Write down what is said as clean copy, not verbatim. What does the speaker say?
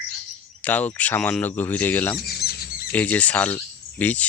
তাও সামান্য গভীরে গেলাম। এই যে শাল বীজ।